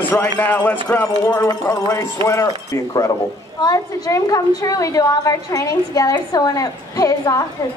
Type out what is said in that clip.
Right now, let's grab a word with our race winner. Incredible. Well, it's a dream come true. We do all of our training together, so when it pays off, it's